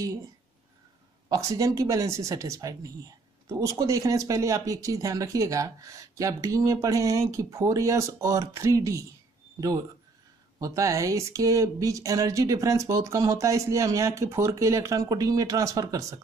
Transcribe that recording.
Oxygen की valency satisfied नहीं है। तो उसको देखने से पहले आप एक चीज़ ध्यान रखिएगा कि आप डी में पढ़े हैं कि 4s और 3d जो होता है इसके बीच एनर्जी डिफरेंस बहुत कम होता है, इसलिए हम यहाँ के 4 के इलेक्ट्रॉन को डी में ट्रांसफ़र कर सकते।